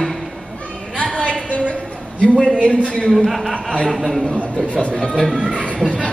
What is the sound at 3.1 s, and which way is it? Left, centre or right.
A man's voice, centre.